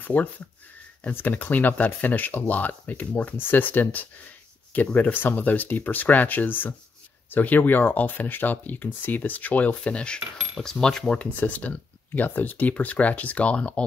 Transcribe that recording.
Fourth, and it's going to clean up that finish a lot, make it more consistent, get rid of some of those deeper scratches. So here we are all finished up. You can see this choil finish looks much more consistent. You got those deeper scratches gone, all